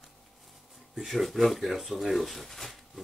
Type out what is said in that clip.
Пищевой пленкой я остановился.